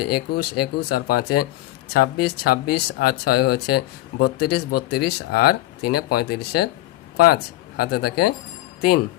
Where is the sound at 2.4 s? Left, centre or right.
Left.